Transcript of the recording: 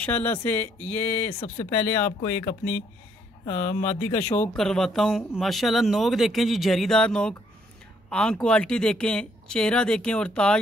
माशाअल्लाह से ये सबसे पहले आपको एक अपनी मादी का शौक़ करवाता हूँ। माशाअल्लाह नोक देखें जी, जरीदार नोक, आंख क्वालिटी देखें, चेहरा देखें और ताज।